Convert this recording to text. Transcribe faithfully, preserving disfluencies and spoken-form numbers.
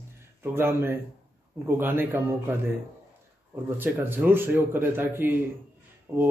Programme में उनको गाने का मौका दे और बच्चे का ज़रूर सहयोग करे ताकि वो।